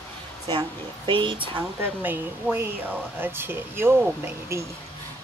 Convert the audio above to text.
这样也非常的美味哦，而且又美丽。